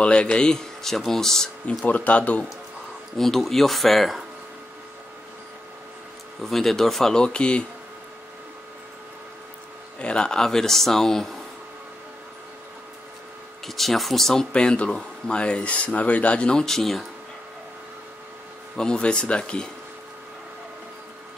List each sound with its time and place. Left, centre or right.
0.0 s speech: centre
1.9 s speech: left
3.2 s speech: centre
6.4 s speech: centre
9.9 s speech: centre
13.7 s speech: centre
14.5 s speech: centre
18.8 s speech: centre